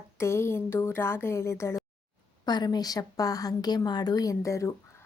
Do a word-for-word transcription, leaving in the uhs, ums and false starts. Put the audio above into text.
ಅತ್ತೆ ಎಂದು ರಾಗ ಎಳೆದಳು. ಪರಮೇಶಪ್ಪ ಹಂಗೆ ಮಾಡು ಎಂದರು.